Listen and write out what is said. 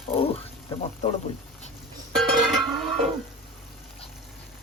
ഓ, ഇത് മൊത്തം അവിടെ പോയി.